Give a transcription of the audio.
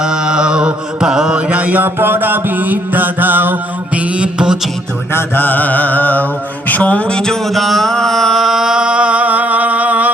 পড়ায় পড়া বিদ্যা দাও, দিব্য চেতনা দাও, সূর্য দাও।